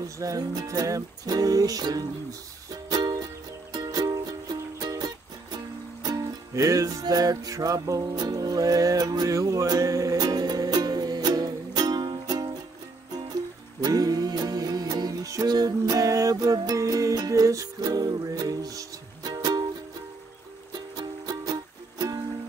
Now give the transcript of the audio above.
And temptations? Is there trouble everywhere? We should never be discouraged.